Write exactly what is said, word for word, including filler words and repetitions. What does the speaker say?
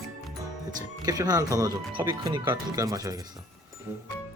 그치? 캡슐 하나 더 넣어줘. 컵이 크니까 두 개를 마셔야겠어.